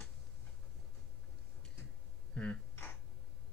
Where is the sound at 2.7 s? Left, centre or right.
Left.